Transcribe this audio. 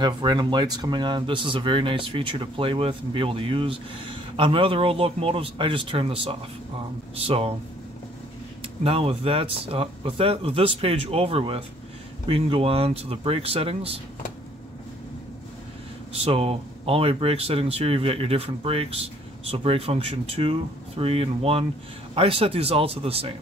Have random lights coming on. This is a very nice feature to play with and be able to use. On my other old locomotives, I just turn this off. So now with this page over with, we can go on to the brake settings. So all my brake settings here, you've got your different brakes. So brake function 2, 3, and 1. I set these all to the same.